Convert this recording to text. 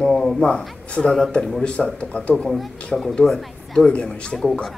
まあ、須田だったり森下とかとこの企画をどういうゲームにしていこうか。